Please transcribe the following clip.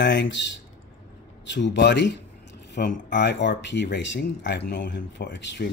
Thanks to Buddy from IRP Racing. I've known him for extremely